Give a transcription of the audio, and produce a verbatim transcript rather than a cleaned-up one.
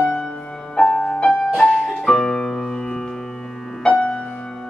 (no speech)